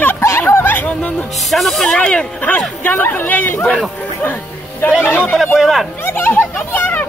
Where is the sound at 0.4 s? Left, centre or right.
Left.